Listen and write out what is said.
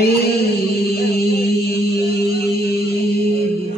الرحيم.